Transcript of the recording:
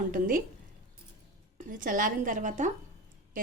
ఉంటుంది. అది చల్లారిన తర్వాత.